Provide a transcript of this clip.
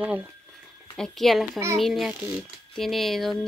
Aquí a la familia que tiene dos.